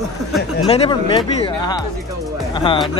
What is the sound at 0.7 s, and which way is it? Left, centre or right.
Speech, centre.